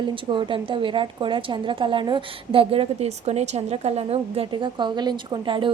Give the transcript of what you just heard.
కౌగిలించుకోవటంతో విరాట్ కూడా చంద్రకళను దగ్గరకు తీసుకుని చంద్రకళను గట్టిగా కౌగిలించుకుంటాడు.